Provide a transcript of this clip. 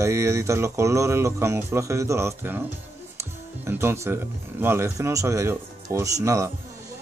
Ahí editar los colores, los camuflajes y toda la hostia, ¿no? Entonces, vale, es que no lo sabía yo. Pues nada.